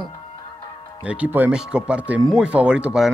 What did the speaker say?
El equipo de México parte muy favorito para ganar.